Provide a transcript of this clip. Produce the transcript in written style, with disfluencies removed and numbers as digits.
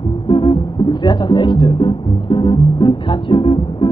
Ü Flertag Echte. Un Katje.